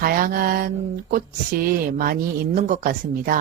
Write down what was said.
다양한 꽃이 많이 있는 것 같습니다.